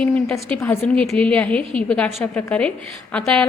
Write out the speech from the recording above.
3 मिनिटासाठी भाजून घेतलेली आहे. ही बघा अशा प्रकारे. आता याला.